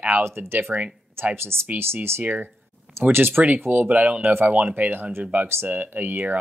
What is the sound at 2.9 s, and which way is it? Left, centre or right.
Speech, right.